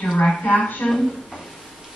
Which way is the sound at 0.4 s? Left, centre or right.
Left.